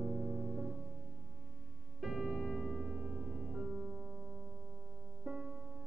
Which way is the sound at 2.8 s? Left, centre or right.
Centre.